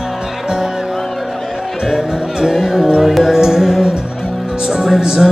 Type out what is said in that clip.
É no teu olhar eu sua previsão.